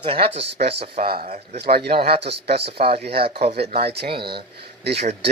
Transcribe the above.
Doesn't have to specify. It's like you don't have to specify if you have COVID-19. These ridiculous.